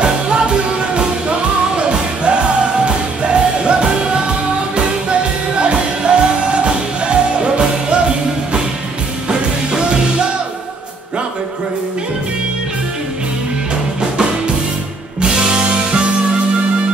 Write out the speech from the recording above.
Love you, little darling. Let me love you, baby. Let me love you, baby. Your love drive me crazy.